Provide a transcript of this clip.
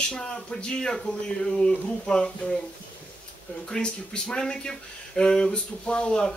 Подія, коли група українських письменників виступала.